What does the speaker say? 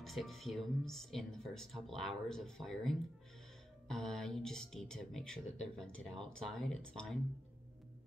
Toxic fumes in the first couple hours of firing. You just need to make sure that they're vented outside. It's fine.